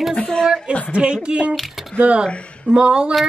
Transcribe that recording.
Dinosaur is taking the Mauler.